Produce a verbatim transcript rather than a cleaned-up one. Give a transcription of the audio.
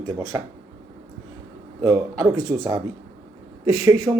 বসা, তো আরও কিছু সাহাবি। তো সেই সময়।